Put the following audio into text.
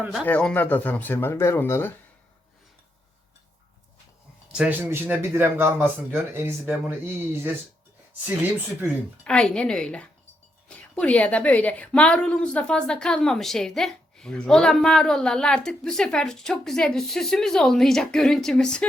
Onları da atalım Selma'nın. Ver onları. Sen şimdi içinde bir direm kalmasın diyorsun. En iyisi ben bunu iyice sileyim süpüreyim. Aynen öyle. Buraya da böyle marulumuz da fazla kalmamış evde. Buyurun. Olan marullarla artık bu sefer çok güzel bir süsümüz olmayacak görüntümüz.